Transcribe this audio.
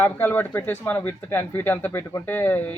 Culvert పెట్టేసి మనం with 10 feet ఎంత పెట్టుకుంటే.